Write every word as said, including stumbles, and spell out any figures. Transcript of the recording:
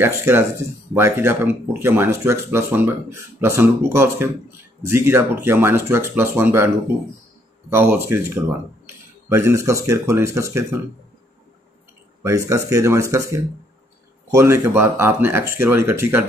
X square as it is, y की जगह पे हम पुट किया minus two x plus one by plus under two का होल स्क्वायर, जी की जगह पुट किया minus two x plus one by under two का whole square is equal one. भाई इसका स्क्वायर खोलें, इसका स्क्वायर खोलें भाई, इसका स्क्वायर जमा इसका स्क्वायर। खोलने के बाद आपने एक्स स्क्वायर वाली इकट्ठी कर।